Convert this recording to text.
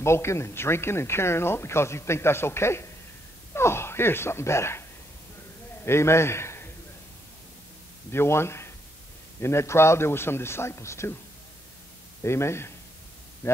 Smoking and drinking and carrying on because you think that's okay. Oh, here's something better. Amen. Dear one, in that crowd there were some disciples too. Amen.